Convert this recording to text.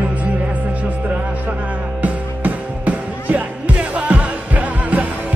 Интересно, чем страшно. Я не богат.